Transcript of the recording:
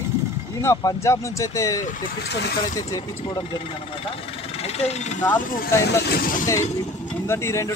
ఈయన పంజాబ్ నుంచి అయితే తెప్పించుకొని ఇక్కడైతే చేపించుకోవడం జరిగింది అనమాట. అయితే ఈ 4 టైర్లకు అంటే ఈ ముందటి 2